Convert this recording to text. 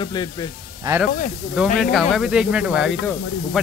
Plane पे। Arrow 2 minute का हुआ अभी तो, 1 मिनट हुआ है अभी तो। ऊपर।